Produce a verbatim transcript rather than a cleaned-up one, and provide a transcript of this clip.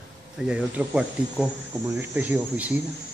Allá hay otro cuartico, como una especie de oficina.